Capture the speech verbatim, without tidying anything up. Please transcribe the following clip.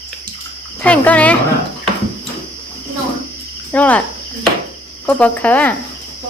Thành con nè. Rồi lại. Có bỏ khớ à?